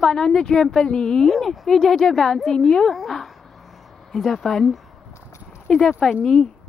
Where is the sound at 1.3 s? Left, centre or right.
Centre.